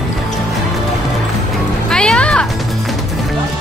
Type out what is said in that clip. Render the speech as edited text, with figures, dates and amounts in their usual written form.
Ayo.